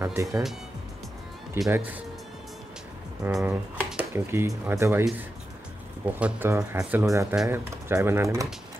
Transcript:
आप देख रहे हैं टी बैग्स, क्योंकि अदरवाइज़ बहुत हैसल हो जाता है चाय बनाने में।